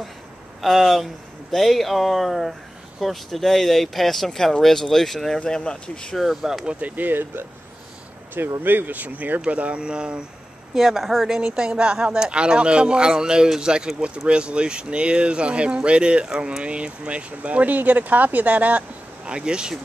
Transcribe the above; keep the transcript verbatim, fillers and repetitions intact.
Um, they are, of course, today they passed some kind of resolution and everything. I'm not too sure about what they did, but to remove us from here. But I'm, uh, You haven't heard anything about how that outcome I don't know. I was? don't know exactly what the resolution is. I haven't read it. I don't know any information about it. Where do you get a copy of that at? I guess you.